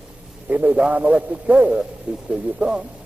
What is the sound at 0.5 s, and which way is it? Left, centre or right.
A man's voice, right.